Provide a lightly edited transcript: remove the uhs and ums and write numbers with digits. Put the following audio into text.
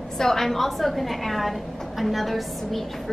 So I'm also going to add another sweet fruit.